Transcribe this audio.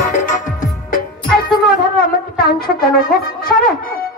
এই তুমি ওভাবে আমাকে টানছো কেন গো? ছাড়ো।